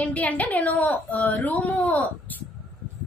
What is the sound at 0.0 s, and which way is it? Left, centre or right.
A woman's voice, left.